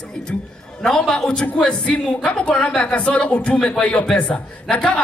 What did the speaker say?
Tu. Naomba uchukue simu kama uko na namba ya Kasolo utume kwa hiyo pesa. Na kama